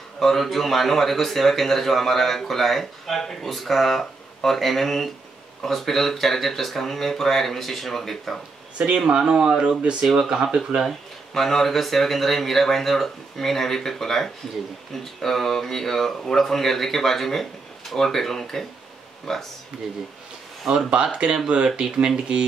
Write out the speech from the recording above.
और जो मानव आरोग्य सेवा केंद्र जो हमारा खुला है उसका और MM hospital charitable trust का मैं पूरा एडमिनिस्ट्रेशन वर्क देखता हूँ। सर, ये मानव आरोग्य सेवा कहाँ पे खुला है? मानव आरोग्य सेवा केंद्र मीरा भाईंदर मेन हाईवे पे खुला है। जी जी। वोडाफोन गैलरी के बाजू में, ओल्ड पेट्रोल के पास। जी जी। और बात करें अब ट्रीटमेंट की।